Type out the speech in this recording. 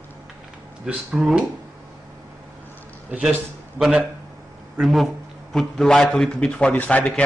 The sprue is just gonna remove, put the light a little bit for this side. The